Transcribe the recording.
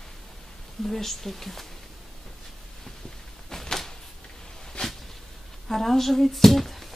Две штуки. Оранжевый цвет.